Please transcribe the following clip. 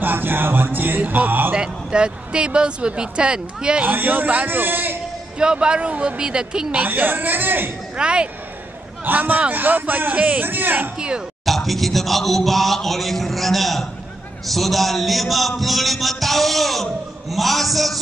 We hope that the tables will be turned here in Johor Bahru. Johor Bahru will be the kingmaker. Right? Come on, go for change. Thank you. Tapi kita mahu ubah oleh kerana sudah 55 tahun masa.